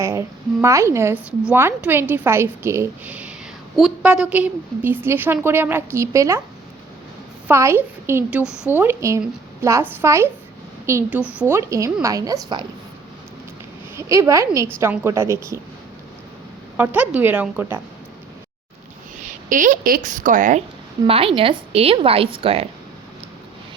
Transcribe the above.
Minus 125কে উৎপাদকে বিশ্লেষণ করে আমরা কি পেলাম? 5 into 4m plus 5 into 4m minus 5। এবার নেক্সট অঙ্কটা দেখি, অর্থাৎ দুইয়ের অঙ্কটা। A x square minus a y square।